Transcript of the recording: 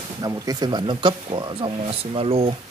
là một cái phiên bản nâng cấp của dòng Shimano.